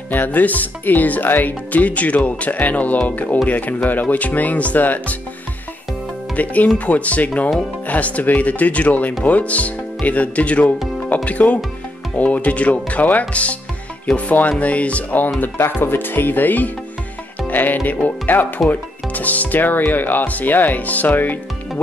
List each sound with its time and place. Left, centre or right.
0.1 s speech: left
6.3 s speech: left
15.4 s speech: left